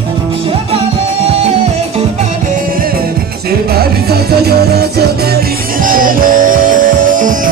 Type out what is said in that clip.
Shebale, shebale, shebale.